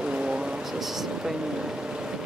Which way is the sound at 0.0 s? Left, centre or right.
Right.